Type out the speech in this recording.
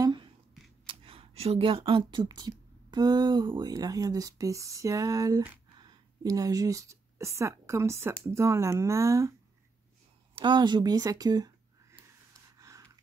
Je regarde un tout petit peu. Oui, il a rien de spécial. Il a juste ça comme ça dans la main. Oh, j'ai oublié sa queue.